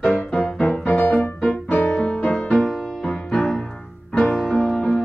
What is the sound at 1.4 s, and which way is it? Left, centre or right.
Music, left.